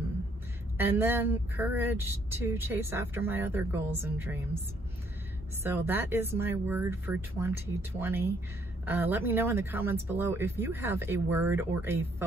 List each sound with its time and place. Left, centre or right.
0.7 s speech: centre
5.6 s speech: centre